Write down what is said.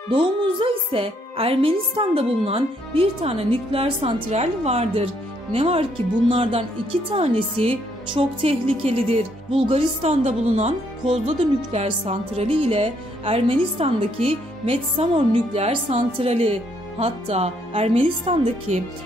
Doğumuzda ise Ermenistan'da bulunan bir tane nükleer santral vardır. Ne var ki bunlardan iki tanesi çok tehlikelidir. Bulgaristan'da bulunan Kozloduy nükleer santrali ile Ermenistan'daki Metsamor nükleer santrali. Hatta Ermenistan'daki